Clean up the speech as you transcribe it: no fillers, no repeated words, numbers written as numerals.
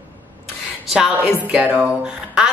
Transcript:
Child is ghetto. I